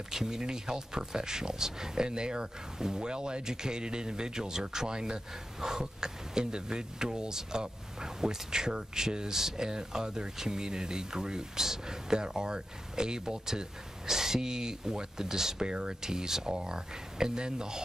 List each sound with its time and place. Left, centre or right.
0.1 s speech: right